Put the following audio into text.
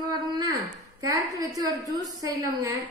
வருங்கன்னா carrot வச்சு ஒரு juice செய்யலாமுங்க.